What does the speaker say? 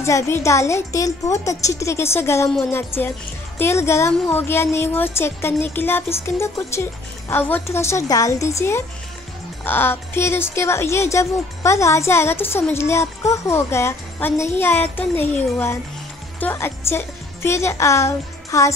जब भी डालें तेल बहुत अच्छी तरीके से गर्म होना चाहिए। तेल गर्म हो गया नहीं हुआ चेक करने के लिए आप इसके अंदर कुछ वो थोड़ा सा डाल दीजिए। फिर उसके बाद ये जब ऊपर आ जाएगा तो समझ लिया आपका हो गया, और नहीं आया तो नहीं हुआ है। तो अच्छे फिर हाथ।